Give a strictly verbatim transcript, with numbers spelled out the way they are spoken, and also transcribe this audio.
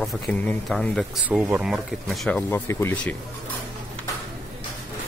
عرفك ان انت عندك سوبر ماركت ما شاء الله في كل شيء.